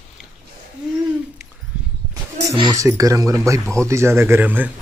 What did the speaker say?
समोसे गरम गरम भाई, बहुत ही ज़्यादा गरम है।